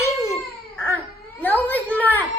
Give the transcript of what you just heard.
No, it's not.